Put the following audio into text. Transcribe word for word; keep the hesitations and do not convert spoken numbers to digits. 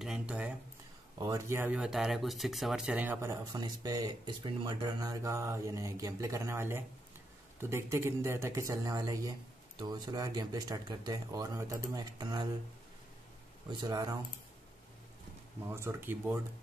Nine तो है। और ये अभी बता रहा है कुछ सिक्स आवर चलेगा, पर अपन इस पर sprint mud runner का यानी गेम प्ले करने वाले हैं। तो देखते हैं कितनी देर तक के चलने वाला है ये। तो चलो यार game play start करते हैं। और मैं बता दूं मैं एक्सटर्नल वो चला रहा हूँ, माउस और कीबोर्ड।